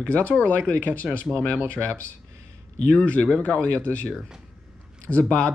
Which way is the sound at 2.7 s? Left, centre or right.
Left.